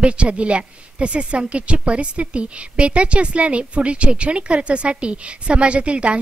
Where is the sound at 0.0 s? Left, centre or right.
Right.